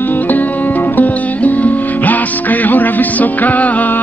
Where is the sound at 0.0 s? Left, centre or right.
Left.